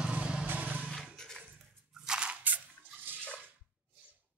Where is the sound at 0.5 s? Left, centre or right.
Right.